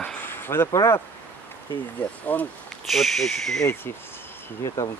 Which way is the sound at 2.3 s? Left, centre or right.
Left.